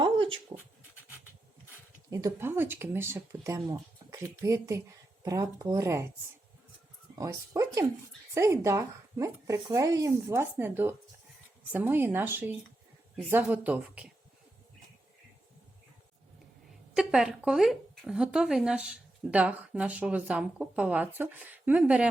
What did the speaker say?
Паличку, і до палички ми ще будемо кріпити прапорець. Ось потім цей дах ми приклеюємо, власне, до самої нашої заготовки. Тепер, коли готовий наш дах нашого замку, палацу, ми беремо.